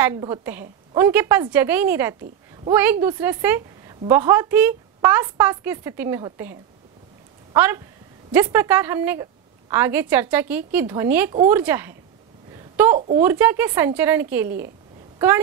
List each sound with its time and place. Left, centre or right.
0.0 s a woman's voice: centre
7.5 s a woman's voice: centre
12.5 s a sound: centre
12.9 s speech: right
13.2 s a woman's voice: centre